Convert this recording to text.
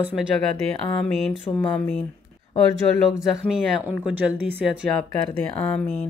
में जगह दे, आमीन सुम्मा आमीन। और जो लोग ज़ख्मी हैं उनको जल्दी सेहतयाब कर दें, आमीन।